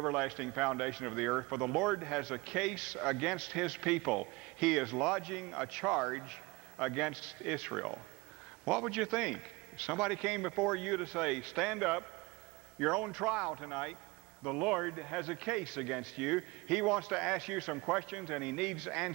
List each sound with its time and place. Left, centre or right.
0.0 s a man's voice: centre